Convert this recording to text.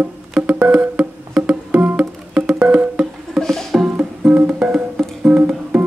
(no speech)